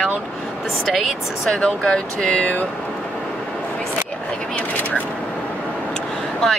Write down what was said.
The states. So they'll go to, let me see, they give me a paper. Like